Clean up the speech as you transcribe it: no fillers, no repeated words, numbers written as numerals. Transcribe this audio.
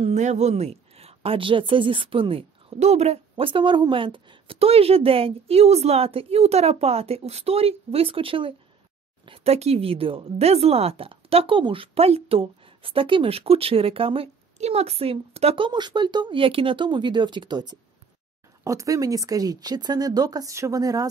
Не вони, адже це зі спини. Добре, ось вам аргумент. В той же день і у Злати, і у Тарапати у сторі вискочили такі відео, де Злата в такому ж пальто, з такими ж кучериками, і Максим в такому ж пальто, як і на тому відео в Тіктоці. От ви мені скажіть, чи це не доказ, що вони разом?